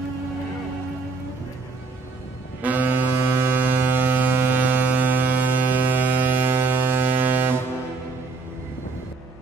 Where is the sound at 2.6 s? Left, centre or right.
Right.